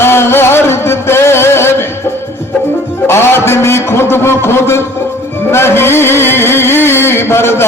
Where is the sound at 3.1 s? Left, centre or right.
Left.